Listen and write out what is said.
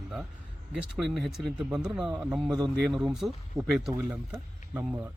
ಗೆಸ್ಟ್ಗಳು ಇನ್ನೂ ಹೆಚ್ಚಿನ ರೀತಿ ಬಂದರೂ ನಾವು ನಮ್ಮದೊಂದು ಏನು ರೂಮ್ಸು ಉಪಯೋಗ ತಗೊಲ್ಲ ಅಂತ ನಮ್ಮ.